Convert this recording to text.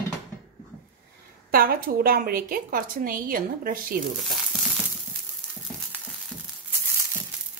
തവ ചൂടാകുമ്പോഴേക്ക് കുറച്ച് നെയ്യൊന്ന് ബ്രഷ് ചെയ്ത് കൊടുക്കാം.